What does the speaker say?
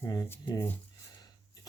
I.